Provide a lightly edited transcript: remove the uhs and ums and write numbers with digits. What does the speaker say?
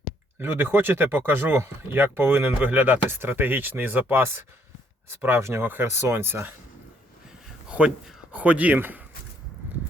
Люди, хочете, покажу, як повинен виглядати стратегічний запас справжнього херсонця? Ходім.